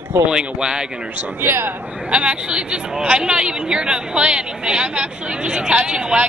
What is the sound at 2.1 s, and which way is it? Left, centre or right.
Speech, right.